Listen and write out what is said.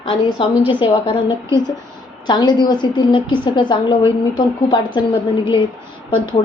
आणि स्वामींची सेवा करा, नक्कीच चांगले दिवस येतील, नक्कीच सगळं चांगलं होईल. मी पण खूप अडचणीमधनं निघले, पण थोडं.